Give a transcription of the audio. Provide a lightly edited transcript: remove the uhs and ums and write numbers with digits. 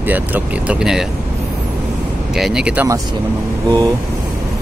Ya, truknya ya. Kayaknya kita masih menunggu.